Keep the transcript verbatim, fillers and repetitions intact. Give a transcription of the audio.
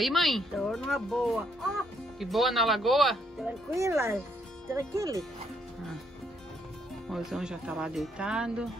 E mãe? Tô numa boa. Ó. De boa na lagoa? Tranquila, tranquila. Ah. O mozão já tá lá deitado.